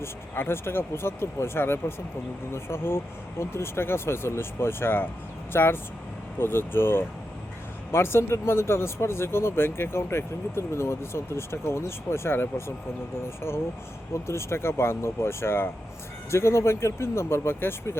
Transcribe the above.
28 টাকা 75 পয়সা, 2.5% প্রণোদনা সহ 29 টাকা 46 পয়সা, চার্জ প্রযোজ্য। মার্চেন্ট্রেড মানি ট্রান্সফার, যে কোনো ব্যাংক অ্যাকাউন্টে 1 রিঙ্গিতের বিনিময়ে দিচ্ছে 29 টাকা 19 পয়সা, 2.5% প্রণোদনা সহ 29 টাকা 52 পয়সা। যে কোনো ব্যাংকের পিন নাম্বার বা ক্যাশ পিক।